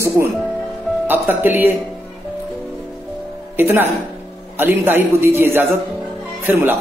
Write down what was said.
सुकून। अब तक के लिए इतना ही। अलीम ताहिर को दीजिए इजाजत, फिर मुलाकात।